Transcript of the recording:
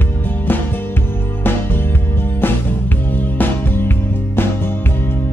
(no speech)